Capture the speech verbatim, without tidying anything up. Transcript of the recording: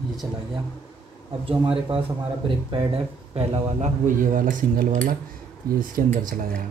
ये चला गया। अब जो हमारे पास हमारा ब्रेक पैड है पहला वाला, वो ये वाला सिंगल वाला, ये इसके अंदर चला जाएगा।